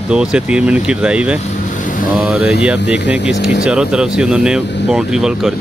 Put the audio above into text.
2 से 3 मिनट की ड्राइव है। और ये आप देख रहे हैं कि इसकी चारों तरफ से उन्होंने बाउंड्री वॉल कर।